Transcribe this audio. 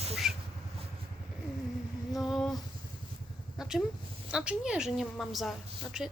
Już. No. Znaczy nie, że nie mam za. Znaczy.